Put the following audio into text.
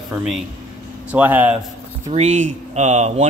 For me. So I have three 1